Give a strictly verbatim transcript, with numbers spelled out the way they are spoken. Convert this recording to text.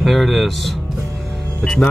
There it is. It's not.